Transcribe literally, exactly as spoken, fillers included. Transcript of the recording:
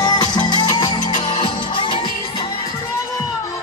(no speech)